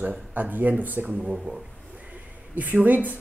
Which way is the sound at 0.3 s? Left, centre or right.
Right.